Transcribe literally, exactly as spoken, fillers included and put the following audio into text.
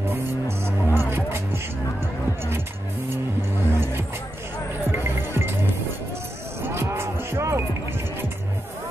Go!